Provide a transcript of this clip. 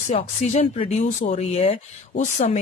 से oxygen produce हो रही है उस समय।